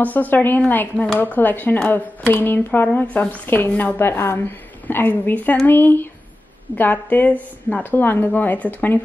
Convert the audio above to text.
Also starting like my little collection of cleaning products. I'm just kidding, no, but I recently got this not too long ago. It's a 24